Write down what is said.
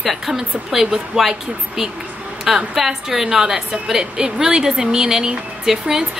That come into play with why kids speak faster and all that stuff, but it really doesn't mean any difference.